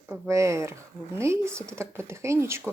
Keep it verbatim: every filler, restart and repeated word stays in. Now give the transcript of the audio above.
Вверх, вниз, от так потихенечку.